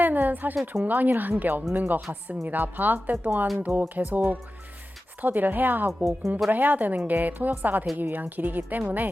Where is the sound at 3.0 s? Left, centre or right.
Right.